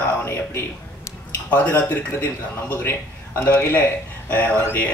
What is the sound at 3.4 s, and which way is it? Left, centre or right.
Speech, left.